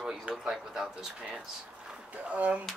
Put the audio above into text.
What you look like without those pants.